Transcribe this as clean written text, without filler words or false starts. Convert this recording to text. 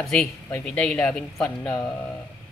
Gì? Bởi vì đây là bên phần.